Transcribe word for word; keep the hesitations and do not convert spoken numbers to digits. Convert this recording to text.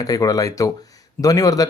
ಕೈಗೊಳ್ಳಲಾಯಿತು. ಧ್ವನಿವರ್ಧಕ.